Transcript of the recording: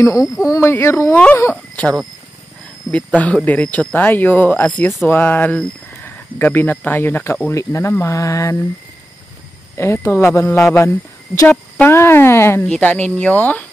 Ginoo ko, may irwa. Charot. Bitaw, diretso tayo as usual. Gabi na tayo nakauli na naman. Eto, laban-laban. Japan! Kita ninyo?